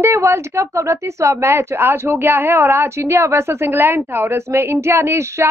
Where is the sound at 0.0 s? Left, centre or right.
Right.